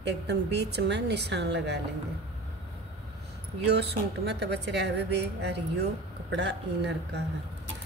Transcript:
एकदम बीच में निशान लगा लेंगे। यो सूट में तो बच रहा है बेबे, और यो कपड़ा इनर का है।